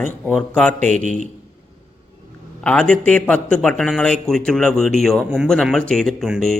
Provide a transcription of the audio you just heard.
ഓർക്കാട്ടേരി. ആദ്യത്തെ 10 പട്ടണങ്ങളെക്കുറിച്ചുള്ള വീഡിയോ മുമ്പ് നമ്മൾ ചെയ്തിട്ടുണ്ട്.